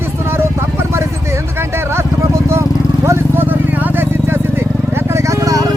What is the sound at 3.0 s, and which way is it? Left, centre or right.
Vehicle, right.